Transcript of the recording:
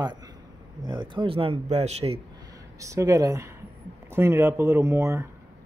Yeah, the color's not in bad shape. Still gotta clean it up a little more.